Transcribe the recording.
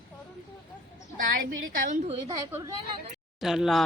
डाळ बीड काढून धुई धाय करून नाही लागत. चला.